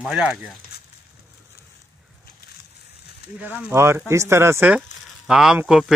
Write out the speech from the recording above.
मजा आ गया। और इस तरह से आम को।